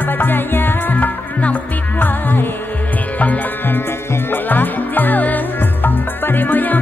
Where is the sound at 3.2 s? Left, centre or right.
Left.